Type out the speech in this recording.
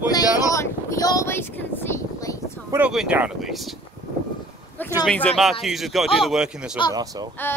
Late on. We always can see late on. We're not going down at least. Just means that Mark Hughes has got to do the work in the summer, that's all.